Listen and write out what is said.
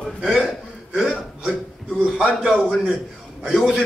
에? 에? 이거 환자하고 했네. 아, 요새.